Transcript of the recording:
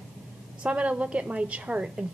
So I'm going to look at my chart and